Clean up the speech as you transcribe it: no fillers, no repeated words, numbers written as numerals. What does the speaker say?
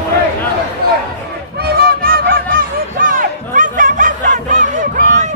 We will never let you die!